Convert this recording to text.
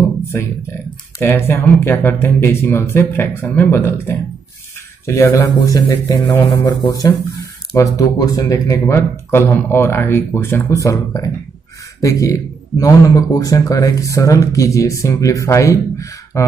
सही हो जाएगा। तो ऐसे हम क्या करते हैं, डेसिमल से फ्रैक्शन में बदलते हैं। चलिए अगला क्वेश्चन देखते हैं, 9 नंबर क्वेश्चन। बस 2 क्वेश्चन देखने के बाद कल हम और आगे क्वेश्चन को सॉल्व करेंगे। देखिए 9 नंबर क्वेश्चन कह रहा है कि सरल कीजिए, सिंप्लीफाई।